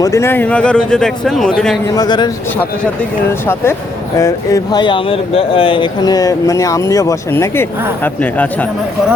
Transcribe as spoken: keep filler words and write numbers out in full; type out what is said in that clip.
Medina হিমাগার ওই যে দেখছেন, মদিনা হিমাগারের সাথে সাথে সাথে এই ভাই আমের এখানে মানে আম নিয়ে বসেন নাকি আপনি? আচ্ছা।